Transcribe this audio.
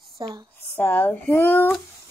So who